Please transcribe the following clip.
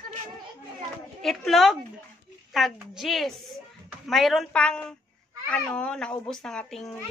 Itlog, tagjis. Mayroon pang ano, naubos ng ating.